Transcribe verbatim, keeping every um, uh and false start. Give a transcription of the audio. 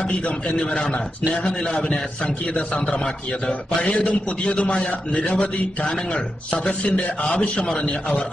ബീഗം എന്നിവരാണ് സ്നേഹനിലാവിനെ സംഗീത സാന്ദ്രമാക്കിയത്. പഴയതും പുതിയതുമായ നിരവധി ഗാനങ്ങൾ സദസ്സിന്റെ ആവശ്യമറിഞ്ഞ് അവർ.